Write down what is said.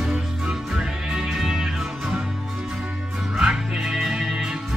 Lose the thread of life, for I can't.